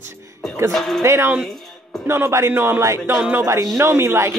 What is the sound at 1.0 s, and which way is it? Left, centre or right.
Speech, right.